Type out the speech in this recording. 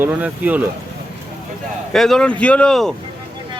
দোলনের কি হলো? এ দোলন কি হলো?